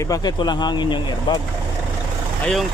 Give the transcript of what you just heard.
Eh, bakit walang hangin yung airbag? Ay, yung